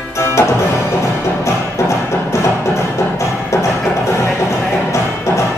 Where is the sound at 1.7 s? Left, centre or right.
Left.